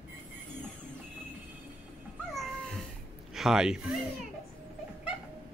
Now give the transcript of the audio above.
Hi.